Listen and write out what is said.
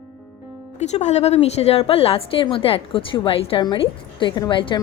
কিছু ভালোভাবে মিশে যাওয়ার পর লাস্টে এর মধ্যে অ্যাড করছি ওয়াইল্ড টারমারিক। তো এখানে ওয়াইল্ড।